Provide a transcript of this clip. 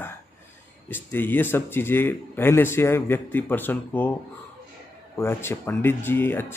है। इसलिए ये सब चीज़ें पहले से व्यक्ति पर्सन को कोई अच्छे पंडित जी, अच्छे।